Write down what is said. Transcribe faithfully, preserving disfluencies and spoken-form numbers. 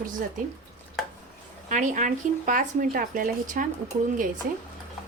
जातील आणि आणखीन पाच मिनटं आपल्याला हे छान उकळून घ्यायचे.